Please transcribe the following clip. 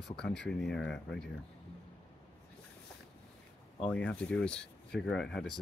Beautiful country in the area right here. All you have to do is figure out how to